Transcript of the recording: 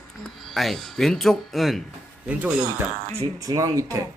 아니, 왼쪽은 여기 있잖아. 중앙 밑에.